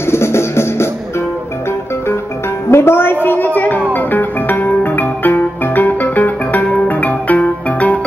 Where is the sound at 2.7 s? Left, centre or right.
Left.